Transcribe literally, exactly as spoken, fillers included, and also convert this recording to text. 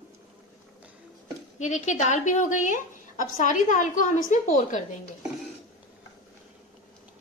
ये देखिए दाल भी हो गई है। अब सारी दाल को हम इसमें पोर कर देंगे।